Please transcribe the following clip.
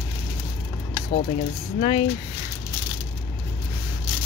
He's holding his knife.